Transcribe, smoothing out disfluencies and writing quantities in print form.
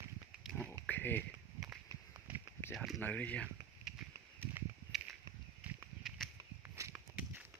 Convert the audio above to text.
ဢူဝ်ႇၶေႇ ၸႂ်ႁတ်းၼႂ်လႄႈယဝ်ႉ။